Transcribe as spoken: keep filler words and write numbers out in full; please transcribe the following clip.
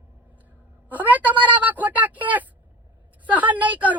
હવે તમારા આવા ખોટા કેસ સહન નહીં કરું.